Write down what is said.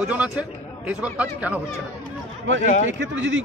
প্রয়োজন আছে, এই সকল কাজ কেন হচ্ছে না? এক্ষেত্রে যদি।